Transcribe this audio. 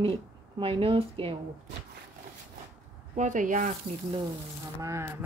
Minor Scale ว่าจะยากนิดนึงค่ะมา